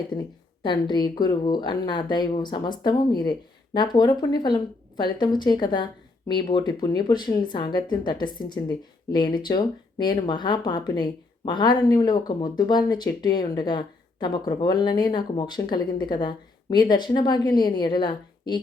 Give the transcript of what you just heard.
తండ్రి, గురువు, అన్న, దైవం సమస్తము మీరే. నా పూర్వపుణ్య ఫలితముచే కదా మీ బోటి పుణ్యపురుషుల్ని సాంగత్యం తటస్థించింది. లేనిచో నేను మహాపాపినై మహారణ్యంలో ఒక మొద్దుబారిన చెట్టు అయి ఉండగా తమ కృప వలననే నాకు మోక్షం కలిగింది కదా. మీ దర్శన భాగ్యం లేని ఎడల ఈ